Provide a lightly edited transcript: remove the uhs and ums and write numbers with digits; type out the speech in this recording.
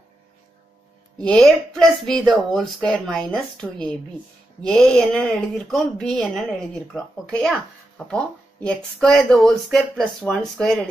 A plus b the whole square minus 2ab. A என்னன்னு எழுதியிருக்கோம், B என்னன்னு எழுதியிருக்கிறோம். ஓகேயா? அப்போ x square the whole square plus 1 square.